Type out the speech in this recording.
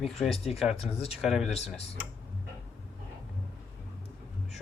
MicroSD kartınızı çıkarabilirsiniz.